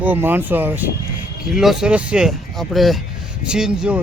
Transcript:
બહુ માણસો આવે છે. કિલ્લો સરસ છે, આપણે સીન જેવો.